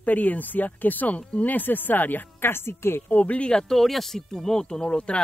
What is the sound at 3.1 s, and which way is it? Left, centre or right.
Speech, left.